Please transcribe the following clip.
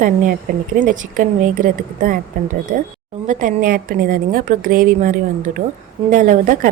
தண்ணி ஆட் பண்ணிக்கிறேன். இந்த சிக்கன் வேகிறதுக்கு தான் ஆட் பண்ணுறது. ரொம்ப தண்ணி ஆட் பண்ணிடாதீங்க, அப்புறம் கிரேவி மாதிரி வந்துடும். இந்த அளவு தான்.